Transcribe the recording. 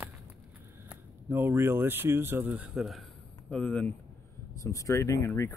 No real issues other than some straightening and